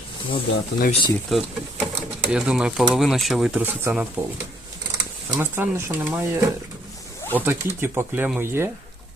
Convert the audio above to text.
Ну да, то не всі. То, я думаю, половина ще витруситься на пол. Саме странне, що немає. Отакі, типу, клеми є.